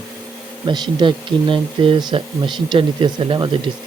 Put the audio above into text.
মেশিনটা নিতে চাইলে আমাদের।